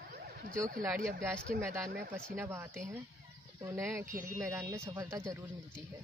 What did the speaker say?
जो खिलाड़ी अभ्यास के मैदान में पसीना बहाते हैं उन्हें खेल के मैदान में सफलता ज़रूर मिलती है।